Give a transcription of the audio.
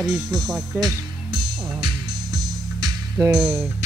These look like this. The